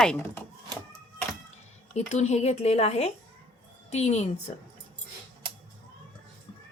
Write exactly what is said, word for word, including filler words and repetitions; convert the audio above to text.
Line इथून हे घेतलेलं आहे तीन इंच.